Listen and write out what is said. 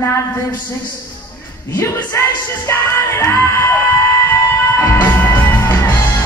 956. You can say she's got it all.